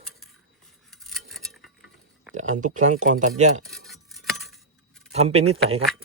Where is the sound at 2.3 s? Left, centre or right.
Centre.